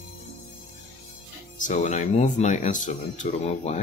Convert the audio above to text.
So when I move my instrument to remove wax,